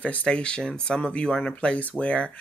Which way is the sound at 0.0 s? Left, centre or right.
Left.